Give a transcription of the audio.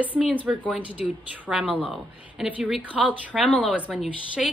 This means we're going to do tremolo. And if you recall, tremolo is when you shake